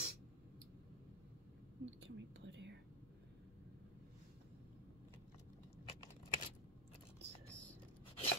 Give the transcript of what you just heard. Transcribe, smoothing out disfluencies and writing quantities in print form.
What can we put here? What's this?